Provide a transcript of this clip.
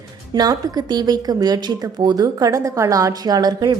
நாட்டுக்கு தீ வைக்க முயற்சித்த போது கடந்த கால ஆட்சியாளர்கள்